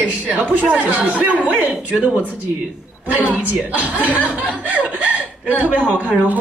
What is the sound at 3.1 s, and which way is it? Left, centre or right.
Speech, right.